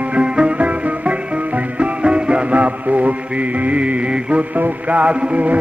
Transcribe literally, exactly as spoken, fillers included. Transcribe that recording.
Για να αποφύγω το κακό.